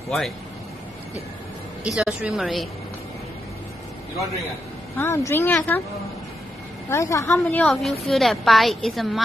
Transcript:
Why? It's your stream already. You don't drink ah? Ah, drink ah, come. Guys, how many of you feel that pie is a must?